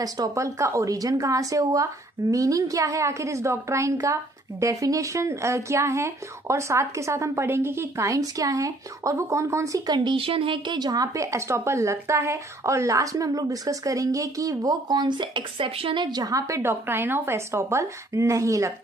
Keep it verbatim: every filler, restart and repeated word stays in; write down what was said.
Estoppel का origin कहाँ से हुआ, मीनिंग क्या है आखिर इस डॉक्ट्राइन का, डेफिनेशन क्या है, और साथ के साथ हम पढ़ेंगे कि काइंड्स क्या हैं और वो कौन कौन सी कंडीशन है कि जहां पे एस्टोपल लगता है, और लास्ट में हम लोग डिस्कस करेंगे कि वो कौन से एक्सेप्शन है जहां पे doctrine of estoppel नहीं लगता।